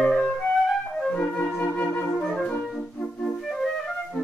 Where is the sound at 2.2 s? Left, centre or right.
Centre.